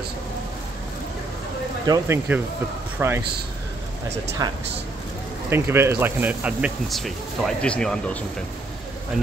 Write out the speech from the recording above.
Don't think of the price as a tax. Think of it as like an admittance fee for like Disneyland or something. And